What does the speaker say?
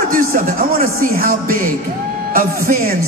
Do something. I want to see how big of fans.